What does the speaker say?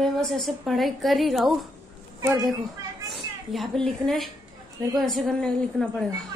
मैं बस ऐसे पढ़ाई कर ही रहा हूँ, पर देखो यहाँ पे लिखना है मेरे को, ऐसे करने लिखना पड़ेगा।